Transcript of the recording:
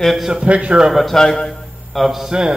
It's a picture of a type of sin.